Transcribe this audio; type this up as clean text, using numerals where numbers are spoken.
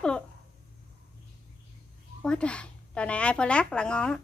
Luôn. Quá trời. Trời này ai phơi lát là ngon đó.